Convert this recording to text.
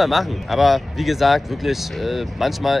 Machen. Aber wie gesagt, wirklich, manchmal